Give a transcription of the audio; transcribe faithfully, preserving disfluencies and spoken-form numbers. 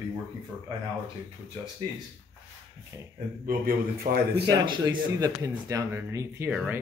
Be working for an hour to, to adjust these. Okay. And we'll be able to try this. We can actually see the pins down underneath here, right?